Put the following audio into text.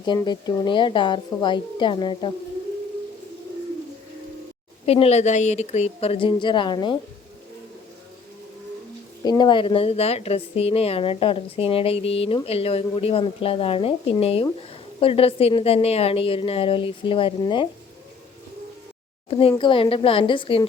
Petunia dwarf white ആണ് കേട്ടോ. പിന്നുള്ളത് ഈ ഒരു ക്രീപ്പർ ജിഞ്ചറാണ്. പിന്നെ വരുന്നത് ഇതാ ഡ്രസ്സീനയാണ് കേട്ടോ. ഡ്രസ്സീനയുടെ ഗ്രീനും യെല്ലോയും കൂടി വന്നിട്ടുള്ളതാണ്. പിന്നെയും ഒരു ഡ്രസ്സീന തന്നെയാണ് ഈ ഒരു നാരോ ലീഫിൽ വരുന്നത്. അപ്പോൾ നിങ്ങൾക്ക് വേണ്ട പ്ലാന്റ് സ്ക്രീൻ